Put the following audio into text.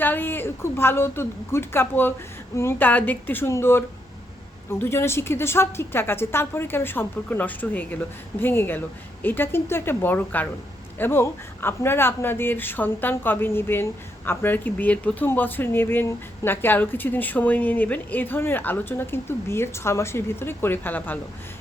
আরে খুব ভালো তো, গুড কাপল, তারা দেখতে সুন্দর, দুজনে শিক্ষিত, সব ঠিকঠাক আছে, তারপরে কেন সম্পর্ক নষ্ট হয়ে গেল, ভেঙে গেল? এটা কিন্তু একটা বড় কারণ। এবং আপনারা আপনাদের সন্তান কবে নেবেন, আপনারা কি বিয়ের প্রথম বছর নেবেন নাকি আরও কিছুদিন সময় নিয়ে নেবেন, এই ধরনের আলোচনা কিন্তু বিয়ের 6 মাসের ভিতরে করে ফেলা ভালো।